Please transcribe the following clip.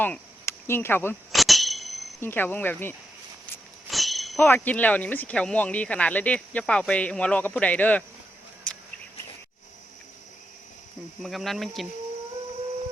อง ยิงแขวเบิ่ง ยิงแขวเบิ่งแบบนี้ เพราะว่ากินแล้วนี่มันสิแขวม่วงดีขนาดเลยเด้ อย่าฟ้าวไปหัวเราะกับผู้ใดเด้อ มึงกำนันมันกิน